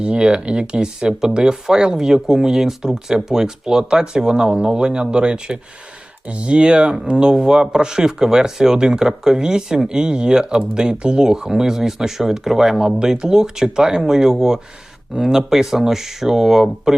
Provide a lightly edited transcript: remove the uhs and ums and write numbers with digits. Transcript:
Є якийсь PDF-файл, в якому є інструкція по експлуатації, вона оновлення, до речі. Є нова прошивка версія 1.8 і є update log. Ми, звісно, що відкриваємо update log, читаємо його. Написано, що при